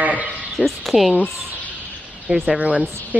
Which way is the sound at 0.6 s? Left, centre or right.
Centre.